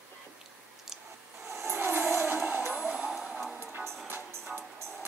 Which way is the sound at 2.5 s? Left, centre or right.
Right.